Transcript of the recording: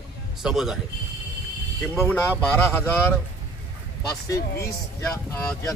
समज आहे. किंबहुना 12,520 ज्या ज्या.